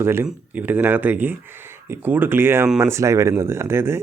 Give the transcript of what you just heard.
കൂടുതലും ഇവരിതിനകത്തേക്ക് ഈ കൂട് ക്ലിയർ മനസ്സിലായി വരുന്നത്. അതായത്.